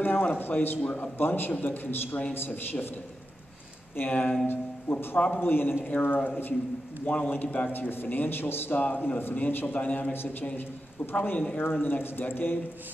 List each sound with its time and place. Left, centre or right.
0.0 s a man's voice: left
3.9 s a man's voice: left
4.9 s a man's voice: left
8.7 s a man's voice: left
9.8 s a man's voice: left
11.1 s a man's voice: left